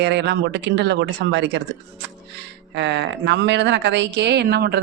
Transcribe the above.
இறையெல்லாம் போட்டு கிண்டலில் போட்டு சம்பாதிக்கிறது. நம்ம எழுதின கதைக்கே என்ன பண்ணுறது?